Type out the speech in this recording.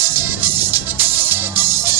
(no speech)